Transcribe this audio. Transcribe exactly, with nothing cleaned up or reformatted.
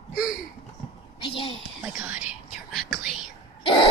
Yeah. Oh my god, you're ugly.